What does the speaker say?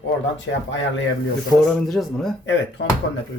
Oradan şey yap, ayarlayabiliyorsunuz. Bir program indireceğiz bunu. Evet, Home Connect.